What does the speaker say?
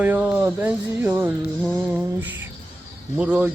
Benziyormuş. Muro.